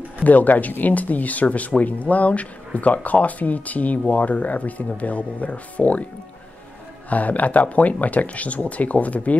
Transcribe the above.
They'll guide you into the service waiting lounge. We've got coffee, tea, water, everything available there for you. At that point, my technicians will take over the vehicle.